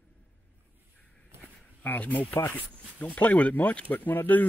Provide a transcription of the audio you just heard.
Osmo Pocket. Don't play with it much, but when I do,